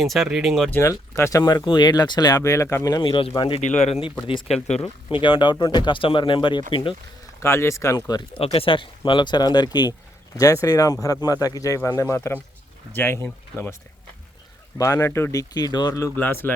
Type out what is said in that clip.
Sir, reading original. కస్టమర్కు 7,50,000కు అమ్మినాం. ఈరోజు బండి డెలివరీ ఉంది, ఇప్పుడు తీసుకెళ్తుర్రు. మీకు ఏమైనా డౌట్ ఉంటే కస్టమర్ నెంబర్ చెప్పిండు, కాల్ చేసి కనుక్కోరి. ఓకే సార్, మళ్ళొకసారి అందరికీ జై శ్రీరామ్, భరత్ మాతాకి జై, వందే మాతరం, జై హింద్, నమస్తే. బానటు, డిక్కీ, డోర్లు, గ్లాసులు.